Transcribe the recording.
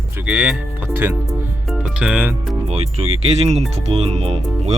이쪽에 버튼 뭐 이쪽에 깨진 부분, 뭐.